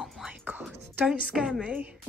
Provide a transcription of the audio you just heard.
Oh my God, don't scare me.